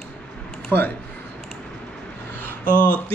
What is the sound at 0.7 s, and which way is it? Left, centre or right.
Speech, left.